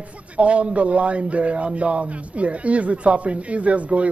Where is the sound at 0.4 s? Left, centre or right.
Right.